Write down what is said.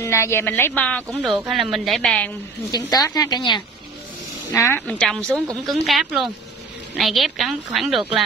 Về mình lấy bo cũng được, hay là mình để bàn mình trưng Tết ha cả nhà. Đó, mình trồng xuống cũng cứng cáp luôn. Này ghép khoảng được là.